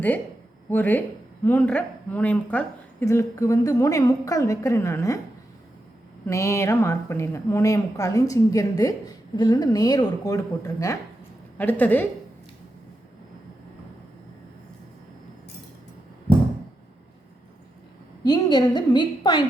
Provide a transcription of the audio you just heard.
ஒரு 3.5 3.75, இதுக்கு வந்து 3.75 வைக்கிறேன் நான். நேராக மார்க் பண்ணிடுங்க. 3.75 இன்ச் இங்கேருந்து இதுலேருந்து நேர் ஒரு கோடு போட்டுருங்க. அடுத்தது இங்கேருந்து மிட் பாயிண்ட்.